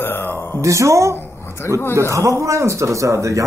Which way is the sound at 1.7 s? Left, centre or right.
Left.